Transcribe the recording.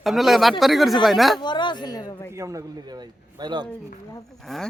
আপনার লাগে বাটপারি করছে ভাই না? বড় ছিল রে ভাই। কি কামনা করলি রে ভাই? ভাই লন। হ্যাঁ।